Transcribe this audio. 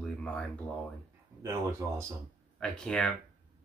Mind-blowing. That looks awesome. I can't.